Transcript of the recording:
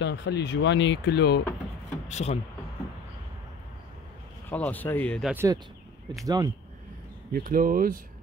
نخلي جواني كله سخن. خلاص هي that's it, it's done. You close.